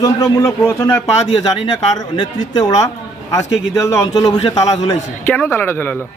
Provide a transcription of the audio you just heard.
ষড়যন্ত্রমূলক প্ররোচনায় পা দিয়ে জানি না কার নেতৃত্বে ওরা আজকে গিদালদহ অঞ্চল অফিসে তালা ঝুলাইছে। কেন তালাটা ঝোলালো?